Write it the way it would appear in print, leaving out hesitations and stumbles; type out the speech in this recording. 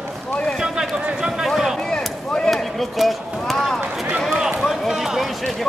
Przeciągaj go, przeciągaj go! Zawodnik, rób coś. Zawodnik, broń się, nie.